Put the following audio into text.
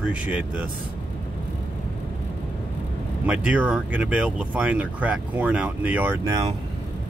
Appreciate this. My deer aren't going to be able to find their cracked corn out in the yard now.